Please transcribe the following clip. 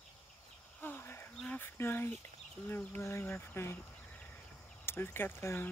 Oh, a rough night. A really rough night. I've got the